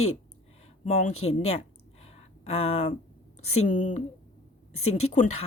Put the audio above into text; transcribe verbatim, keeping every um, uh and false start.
มองเห็นเนี่ย สิ่ง สิ่งที่คุณท